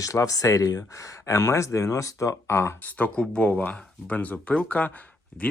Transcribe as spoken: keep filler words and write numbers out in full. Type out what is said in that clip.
Йшла в серію М С дев'яносто А, стокубова бензопилка.